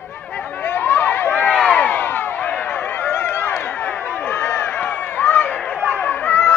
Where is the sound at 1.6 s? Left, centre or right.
Left.